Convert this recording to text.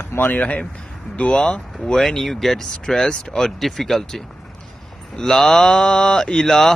Rahmanir Rahim. Dua when you get stressed or difficulty. La ilaha.